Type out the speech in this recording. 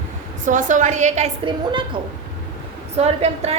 100 100 વાળી એક આઈસ્ક્રીમ હું ના ખાઉં. 100 રૂપિયામાં ત્રણ.